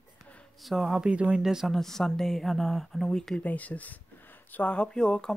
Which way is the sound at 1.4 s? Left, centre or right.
Centre.